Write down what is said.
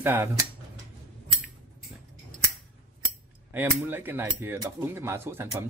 Ta thôi. Anh em muốn lấy cái này thì đọc đúng cái mã số sản phẩm.